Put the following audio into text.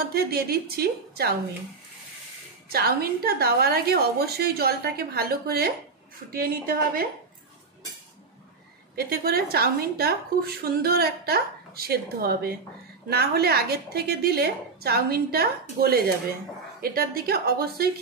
মধ্যে দিয়ে দিচ্ছি চাউমিন। চাউমিনটা দেওয়ার আগে অবশ্যই জলটাকে ভালো করে ফুটিয়ে নিতে হবে, এতে করে চাউমিনটা খুব সুন্দর একটা সেদ্ধ হবে। না হলে আগের থেকে দিলে চাউমিনটা গলে যাবে। এটার দিকে অবশ্যই।